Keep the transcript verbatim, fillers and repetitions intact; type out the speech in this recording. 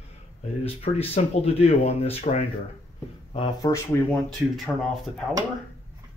It is pretty simple to do on this grinder. Uh, first, we want to turn off the power.